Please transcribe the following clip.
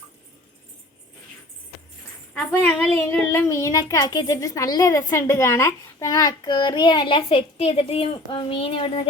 അപ്പോൾ ഞങ്ങൾ ഇതിലുള്ള മീനൊക്കെ ആക്കി വെച്ചിട്ട് നല്ല രസമുണ്ട് കാണാൻ. അപ്പോൾ ഞങ്ങൾ അക്വേറിയം എല്ലാം സെറ്റ് ചെയ്തിട്ട് ഈ മീൻ ഇവിടെ.